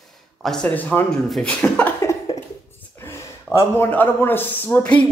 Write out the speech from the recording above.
I said it's 150 likes. I don't want to repeat.